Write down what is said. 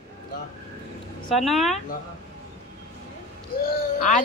सोना, आज।